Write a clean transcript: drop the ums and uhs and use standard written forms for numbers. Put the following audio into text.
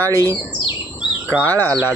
काळ आला.